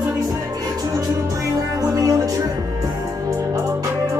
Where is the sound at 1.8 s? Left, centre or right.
Right.